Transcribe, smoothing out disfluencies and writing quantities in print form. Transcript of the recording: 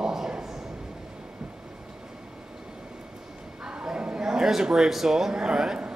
There's a brave soul. All right.